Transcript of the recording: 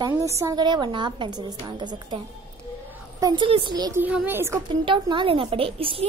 Pen इस्तेमाल करें, वरना आप पेंसिल इस्तेमाल कर सकते हैं। पेंसिल इसलिए कि हमें इसको प्रिंट आउट ना लेना पड़े, इसलिए।